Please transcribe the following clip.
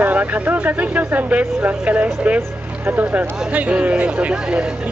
は加藤和弘さんです。稚内市です。加藤さん、ですね。